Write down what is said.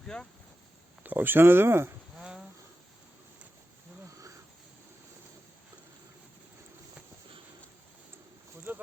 Ya. Tavşanı değil mi? Ha. Koca.